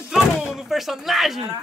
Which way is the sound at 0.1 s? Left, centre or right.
Centre.